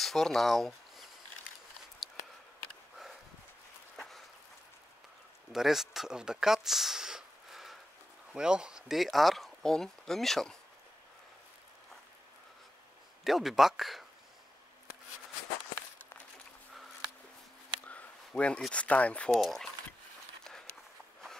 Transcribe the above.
For now. The rest of the cats, well, they are on a mission. They'll be back when it's time for.